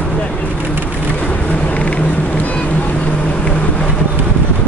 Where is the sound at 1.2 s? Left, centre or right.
Left.